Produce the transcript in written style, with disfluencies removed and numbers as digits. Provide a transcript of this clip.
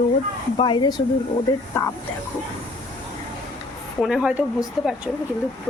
রোদ বাইরে, শুধু রোদের তাপ দেখো। ফোনে হয়তো বুঝতে পারছো না, কিন্তু।